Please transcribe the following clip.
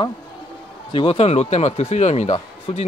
이곳은 롯데마트 수지점입니다.